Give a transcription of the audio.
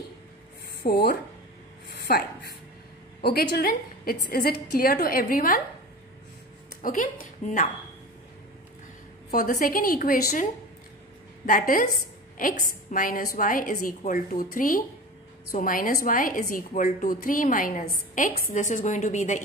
4, 5. Okay children, is it clear to everyone? Okay, now for the second equation, that is x minus y is equal to 3. So minus y is equal to 3 minus x. This is going to be the